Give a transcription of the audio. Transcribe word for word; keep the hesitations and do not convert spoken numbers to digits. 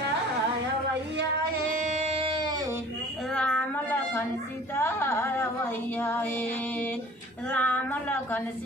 अवैया हे राम लखन सीता अवैया हे राम लखन।